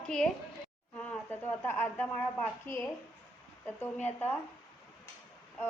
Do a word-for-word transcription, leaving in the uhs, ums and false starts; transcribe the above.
बाकी आहे. हां, तर तो आता अर्धा माळा बाकी आहे, तर तो मी आता.